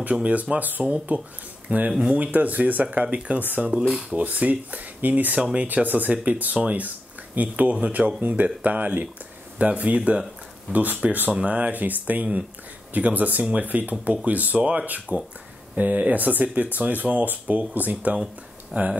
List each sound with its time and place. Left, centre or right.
0.1 s speech: right
1.9 s speech: centre
2.1 s speech: right
5.4 s speech: right
5.7 s speech: right
18.1 s speech: centre